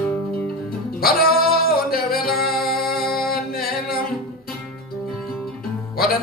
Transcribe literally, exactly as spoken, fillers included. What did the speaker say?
Baɗo nde wela nenam. Waɗa.